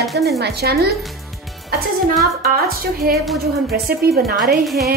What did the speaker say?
Welcome in my channel. अच्छा जनाब, आज जो है वो जो हम रेसिपी बना रहे हैं।